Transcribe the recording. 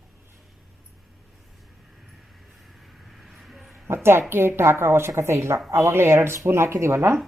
ಮತ್ತು ಅಕ್ಕಿ ಹಿಟ್ಟು ಹಾಕೋ ಅವಶ್ಯಕತೆ ಇಲ್ಲ. ಆವಾಗಲೇ 2 ಸ್ಪೂನ್ ಹಾಕಿದ್ದೀವಲ್ಲ.